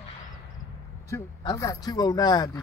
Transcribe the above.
I've got 209.